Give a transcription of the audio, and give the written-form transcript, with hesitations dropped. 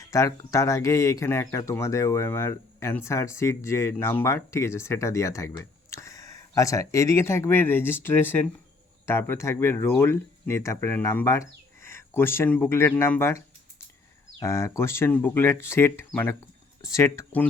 তার আগেই এখানে একটা তোমাদের OMR answer sheet যে নাম্বার, ঠিক আছে, সেটা দেওয়া থাকবে। আচ্ছা, এদিকে থাকবে রেজিস্ট্রেশন, তারপরে থাকবে রোল নিয়ে, তারপরে number, question booklet number, question booklet set, মানে সেট কোন।